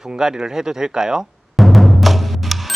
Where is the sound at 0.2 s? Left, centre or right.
Centre.